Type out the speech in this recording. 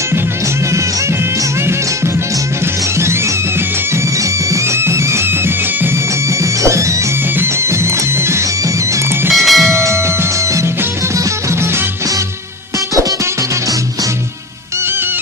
(no speech)